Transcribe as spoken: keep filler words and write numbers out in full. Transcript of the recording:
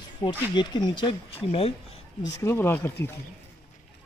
Fort के gate के नीचे गुजरी महल, जिसके अंदर वो रहा करती थी।